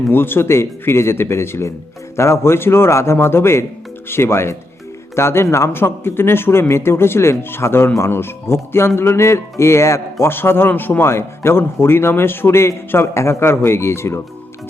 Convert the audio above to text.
মূল স্রোতে ফিরে যেতে পেরেছিলেন। তারা হয়েছিল রাধা মাধবের সেবায়েত। তাদের নাম সংকীর্তনের সুরে মেতে উঠেছিলেন সাধারণ মানুষ। ভক্তি আন্দোলনের এ এক অসাধারণ সময়, যখন হরিনামের সুরে সব একাকার হয়ে গিয়েছিল।